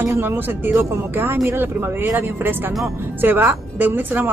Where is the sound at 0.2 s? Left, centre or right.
Right.